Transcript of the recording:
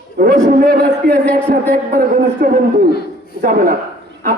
রসুনের আর পেঁয়াজ একসাথে একবারে ঘনিষ্ঠ বন্ধু, যাবে না।